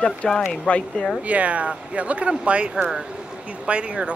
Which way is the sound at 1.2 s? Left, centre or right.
Right.